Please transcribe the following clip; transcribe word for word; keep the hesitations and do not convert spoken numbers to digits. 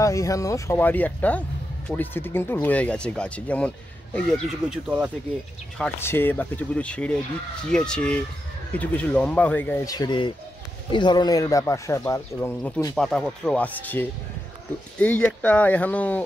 এখানেও সবারই একটা পরিস্থিতি কিন্তু রয়ে গেছে গাছে। যেমন এই যে কিছু কিছু তলা থেকে ছাড়ছে বা কিছু কিছু ছেড়ে দিচ্ছিয়েছে, কিছু কিছু লম্বা হয়ে গেছে ছেড়ে, এই ধরনের ব্যাপার স্যাপার, এবং নতুন পাতাপত্র আসছে। তো এই একটা এখানেও।